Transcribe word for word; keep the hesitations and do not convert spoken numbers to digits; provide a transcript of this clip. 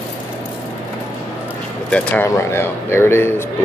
Let that time run out. There it is.